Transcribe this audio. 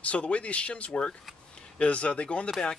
So the way these shims work is they go on the back.